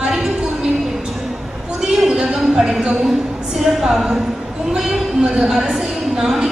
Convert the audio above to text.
அறிவு கூர்மை பெற்று புதிய உலகம் படைக்கவும் சிறப்பாக உம்மையும் உமது அரசையும் நாடி.